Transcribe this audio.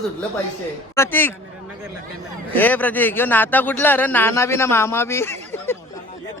सुटलं पैसे. प्रतीक, हे प्रतीक, यो नाता कुठला रे? नाना बी ना मामा बी.